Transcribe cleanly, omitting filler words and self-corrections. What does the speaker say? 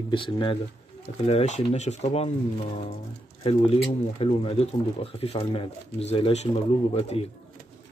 يكبس المعدة. لكن العيش الناشف طبعا حلو ليهم وحلو لمعدتهم، بيبقى خفيف على المعدة، مش زي العيش المبلول بيبقى تقيل.